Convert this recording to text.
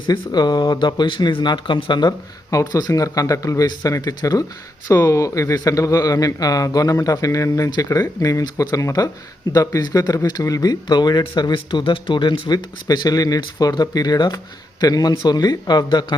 The position is not comes under outsourcing or contractual basis అని అయితే ఇచ్చారు. So ఇది central, I mean, Government of India నుంచి ఇక్కడ నియమించుకోవచ్చు అనమాట. The physiotherapist will be provided service to the students with specially needs for the period of 10 months only of the.